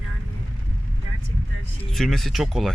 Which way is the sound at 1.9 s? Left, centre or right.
Centre.